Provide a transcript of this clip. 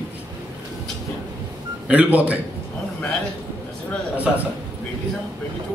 వెళ్ళిపోతాయి. సార్.